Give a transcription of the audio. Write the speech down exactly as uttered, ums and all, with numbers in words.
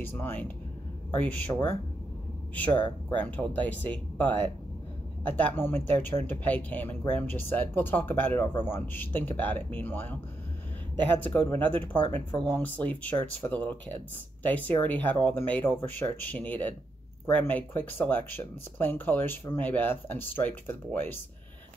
Mind. Are you sure? Sure, Graham told Dicey, but... At that moment their turn to pay came, and Graham just said, "We'll talk about it over lunch. Think about it meanwhile." They had to go to another department for long-sleeved shirts for the little kids. Dicey already had all the made-over shirts she needed. Graham made quick selections, plain colors for Maybeth and striped for the boys.